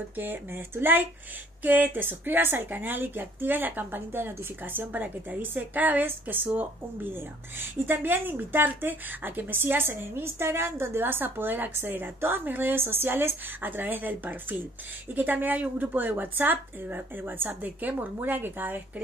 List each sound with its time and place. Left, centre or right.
0.2 s a woman's voice: right